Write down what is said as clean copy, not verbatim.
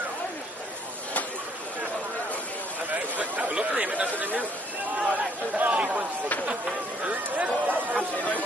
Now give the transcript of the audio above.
Have a look at him, that's what they knew.